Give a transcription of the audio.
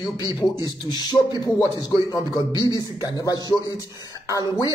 You people is to show people what is going on, because BBC can never show it, and we